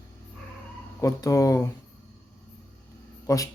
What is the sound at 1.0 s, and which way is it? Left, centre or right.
Speech, left.